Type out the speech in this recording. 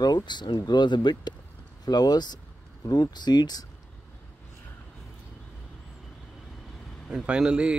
Sprouts and grows a bit, flowers, fruit, seeds, and finally